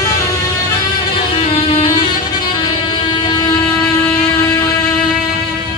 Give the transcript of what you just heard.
(no speech)